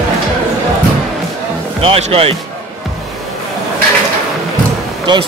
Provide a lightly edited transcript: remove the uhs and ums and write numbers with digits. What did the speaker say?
Nice, Craig. Don't